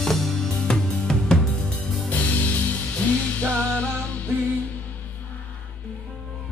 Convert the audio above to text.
Jika nanti.